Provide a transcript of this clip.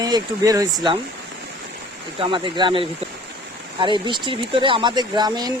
একটু বের হয়েছিলাম একটু আমাদের গ্রামের ভিতর, আর এই বৃষ্টির ভিতরে আমাদের গ্রামীণ।